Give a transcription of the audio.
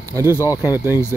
And just all kind of things.